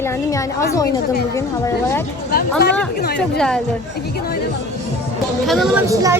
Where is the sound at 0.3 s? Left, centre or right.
Centre.